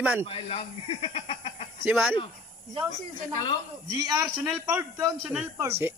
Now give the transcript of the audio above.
Man. Si Man. GR Chanel Ford doon, Chanel Ford. Si.